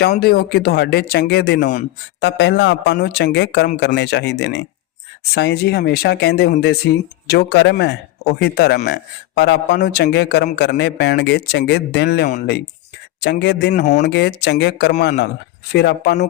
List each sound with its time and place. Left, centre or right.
0.1 s speech: left
14.0 s speech: left